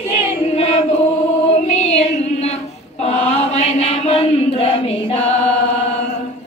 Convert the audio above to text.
ജന്മഭൂമി എന്ന പാവന മന്ത്രമിതാ.